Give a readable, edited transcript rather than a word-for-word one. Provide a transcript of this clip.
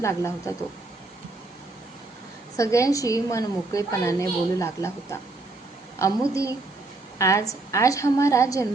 लागला होता तो. सगळ्यांशी मनमोकळेपणाने बोलू लागला होता. अमुदी, आज हमारा जन्म.